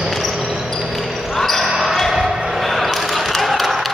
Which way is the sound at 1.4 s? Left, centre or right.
Centre.